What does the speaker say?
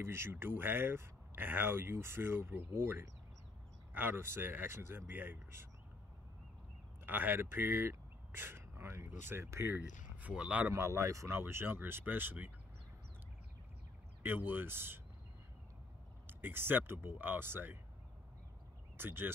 You do have and how you feel rewarded out of said actions and behaviors. I had a period, I ain't even gonna say a period, for a lot of my life when I was younger especially, it was acceptable, I'll say, to just